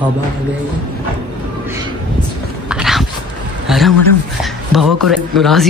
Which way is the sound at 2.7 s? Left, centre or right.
Centre.